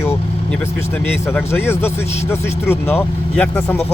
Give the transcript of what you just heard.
Niebezpieczne miejsca, także jest dosyć, dosyć trudno, jak na samochody.